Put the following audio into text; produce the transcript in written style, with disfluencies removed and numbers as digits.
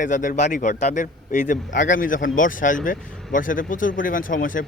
যাদের বাড়িঘর, তাদের এই যে আগামী যখন বর্ষা আসবে, বর্ষাতে প্রচুর পরিমাণ সমস্যায়।